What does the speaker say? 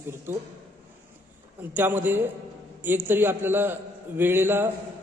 फिरतो आणि त्यामध्ये एकतरी आपल्याला वेळेला.